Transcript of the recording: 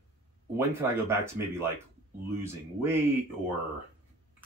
When can I go back to maybe like losing weight or